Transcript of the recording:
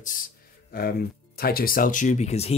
Taicho Celchu, because he